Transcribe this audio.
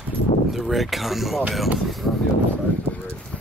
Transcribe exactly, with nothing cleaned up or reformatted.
The Redcon Mobile. On the other side to the right.